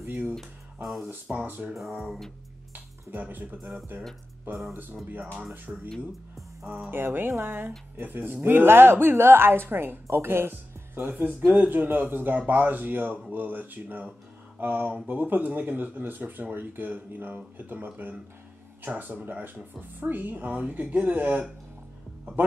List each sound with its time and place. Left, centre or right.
0.0 s music: right
0.8 s speech: centre
1.2 s speech: right
1.7 s speech: centre
2.7 s speech: right
5.2 s speech: centre
5.9 s speech: centre
6.9 s a woman's voice: right